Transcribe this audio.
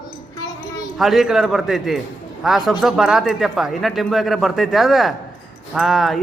ಹಳದಿ ಕಲರ್ ಬರ್ತೈತಿ. ಹಾಂ, ಸ್ವಲ್ಪ ಸ್ವಲ್ಪ ಬರಾತೈತಿಯಪ್ಪ. ಇನ್ನಟ್ಟು ಲಿಂಬು ಹಾಕ್ರೆ ಬರ್ತೈತಿ ಅದು. ಹಾಂ.